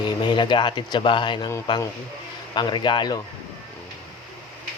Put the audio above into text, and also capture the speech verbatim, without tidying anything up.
May naghahatid sa bahay ng pang pangregalo.